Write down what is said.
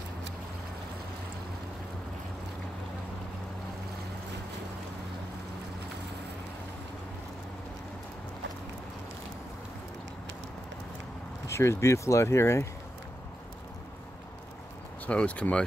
It sure is beautiful out here, eh? So I always come out